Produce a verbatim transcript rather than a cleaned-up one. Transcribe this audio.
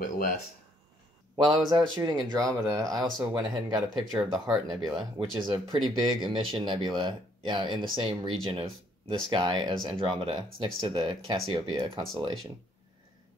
Bit less. While I was out shooting Andromeda, I also went ahead and got a picture of the Heart Nebula, which is a pretty big emission nebula uh, in the same region of the sky as Andromeda. It's next to the Cassiopeia constellation.